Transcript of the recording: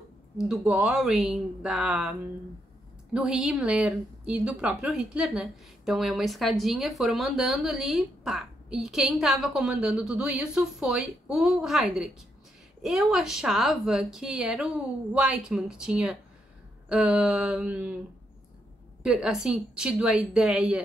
Do Göring, do Himmler e do próprio Hitler, né? Então é uma escadinha, foram mandando ali, pá. E quem estava comandando tudo isso foi o Heydrich. Eu achava que era o Eichmann que tinha assim, tido a ideia.